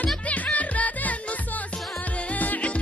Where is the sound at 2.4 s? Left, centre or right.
Left.